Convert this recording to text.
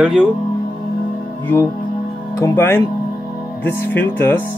You combine these filters.